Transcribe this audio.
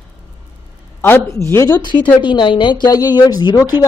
अब ये जो 339 है, क्या ये ईयर 0 की